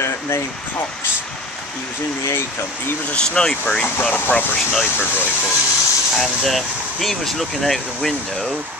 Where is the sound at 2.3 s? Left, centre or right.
Left.